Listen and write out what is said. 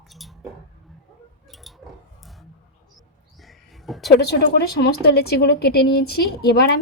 ছোট ছোট করে সমস্ত লেচিগুলো কেটে নিয়েছি। এবার আমি